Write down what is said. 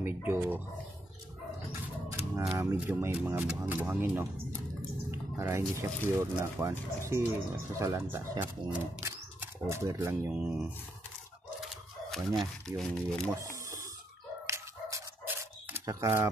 Medyo may mga buhang-buhangin, no, para hindi siya pure na kuan, kasi masasalanta siya kung over lang yung kuan niya, yung humus. Saka.